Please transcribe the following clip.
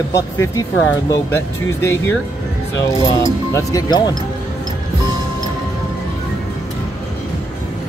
$1.50 for our low bet Tuesday here. So let's get going.